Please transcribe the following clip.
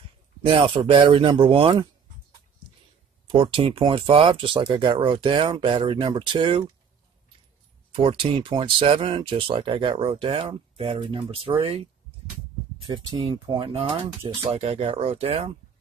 Now for battery number 1, 14.5, just like I got wrote down. Battery number 2, 14.7, just like I got wrote down. Battery number 3, 15.9, just like I got wrote down.